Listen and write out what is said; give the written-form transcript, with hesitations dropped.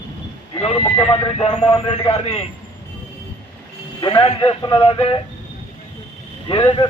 ఈరోజు ముఖ్యమంత్రి జగన్మోహన్ రెడ్డి గారిని డిమాండ్ చేస్తున్నది అదే. ఏదైతే